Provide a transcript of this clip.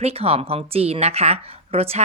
ริกหอมของจีนนะคะ รสชา